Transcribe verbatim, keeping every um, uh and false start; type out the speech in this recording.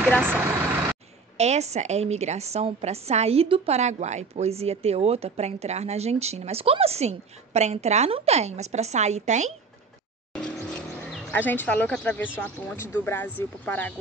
Imigração. Essa é a imigração para sair do Paraguai, pois ia ter outra para entrar na Argentina. Mas como assim? Para entrar não tem, mas para sair tem? A gente falou que atravessou a ponte do Brasil para o Paraguai.